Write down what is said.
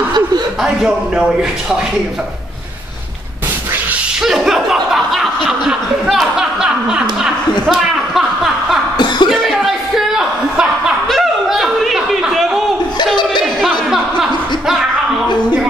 I don't know what you're talking about. Give me your ice cream! No, don't eat me, devil! Don't eat me!